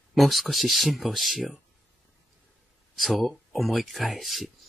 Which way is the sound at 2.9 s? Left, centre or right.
Centre.